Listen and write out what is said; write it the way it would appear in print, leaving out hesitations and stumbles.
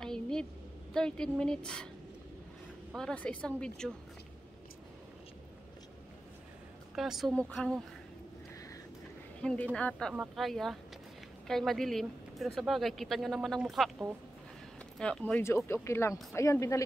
I need 13 minutes para sa isang video. Kaso mukhang hindi na ata makaya kay madilim. Pero sa bagay, kita nyo naman ang mukha ko. Kaya medyo okay-okay lang. Ayan, binalik.